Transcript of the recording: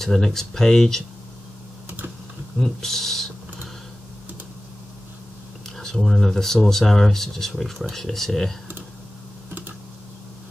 To the next page. Oops. So I want another source arrow, so just refresh this here.